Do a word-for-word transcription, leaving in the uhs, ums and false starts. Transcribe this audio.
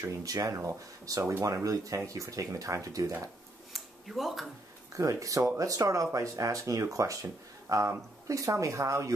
In general. So we want to really thank you for taking the time to do that. You're welcome. Good. So let's start off by asking you a question. Um, please tell me how you